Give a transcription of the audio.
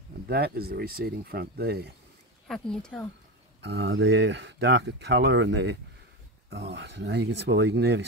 And that is the receding front there. How can you tell? They're darker colour and they're, oh, I don't know, you can nearly